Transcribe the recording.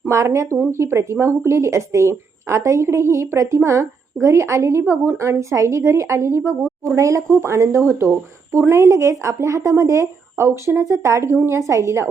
मारण्यातून ही प्रतिमा हुकलेली असते. आता इकडे ही प्रतिमा घरी आलेली बघून आणि सायली घरी आलेली बघून पूर्णाईला खूप आनंद होतो. पूर्णाई लगेच आपल्या हातामध्ये औक्षणाचं ताट घेऊन या सायलीला.